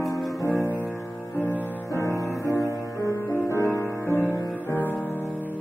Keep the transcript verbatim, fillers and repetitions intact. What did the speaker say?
(no speech)